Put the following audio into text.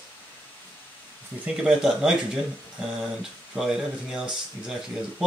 If we think about that nitrogen and provide everything else exactly as it